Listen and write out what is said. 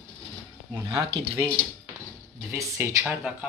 Û nihakê divê 3-4 deqa.